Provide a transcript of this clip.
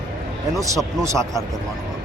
એનું સપનું સાકાર કરવાનો.